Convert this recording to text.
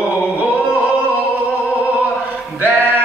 That.